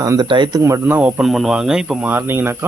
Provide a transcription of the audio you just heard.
அந்த டயத்துக்கு மட்டும்தான் ஓப்பன் பண்ணுவாங்க. இப்போ மார்னிங்னாக்கா.